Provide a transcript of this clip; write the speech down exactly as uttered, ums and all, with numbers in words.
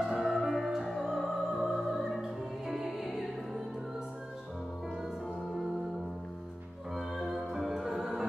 (no speech)